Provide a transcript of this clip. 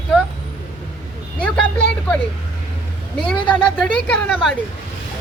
ನೀವು ಕಂಪ್ಲೇಂಟ್ ಕೊಡಿ, ನೀವಿದನ್ನು ದೃಢೀಕರಣ ಮಾಡಿ.